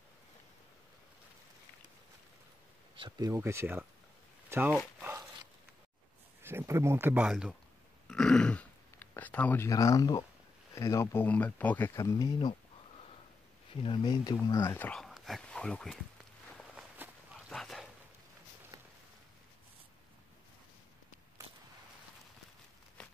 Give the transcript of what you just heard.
Sapevo che c'era. Ciao. Sempre Monte Baldo. Stavo girando e dopo un bel po' che cammino, finalmente un altro. Eccolo qui. Guardate.